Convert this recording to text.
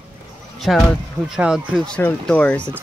Child who child-proofs her doors. It's